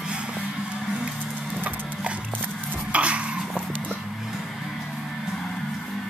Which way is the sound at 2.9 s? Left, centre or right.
Right.